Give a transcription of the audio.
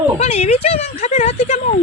પણ એવી ચો મને ખબર હતી કે હું.